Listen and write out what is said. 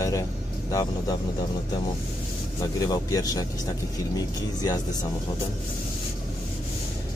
Dawno, dawno, dawno temu nagrywał pierwsze jakieś takie filmiki z jazdy samochodem.